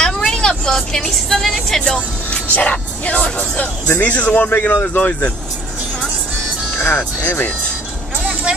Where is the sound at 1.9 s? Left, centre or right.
Left.